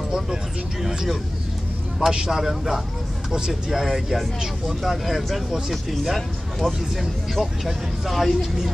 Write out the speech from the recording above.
19. Yüzyıl başlarında Osetya'ya gelmiş. Ondan evvel Osetiller o bizim çok kendimize ait.